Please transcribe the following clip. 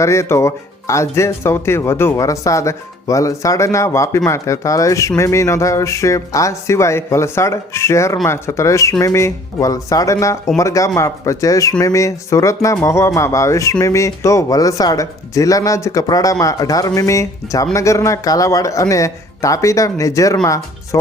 કરીએ તો આજે સૌથી વધુ વરસાદ વલસાડના વાપીમાં 43 મીમી નોંધાયો છે. આ સિવાય વલસાડ શહેરમાં 36 મીમી, વલસાડના ઉમરગામમાં 25 મીમી, સુરતના મહુવામાં 22 મીમી, તો વલસાડ જિલ્લાના જ કપરાડામાં 18 મીમી, જામનગરના કાલાવાડ અને તાપીના નિઝરમાં.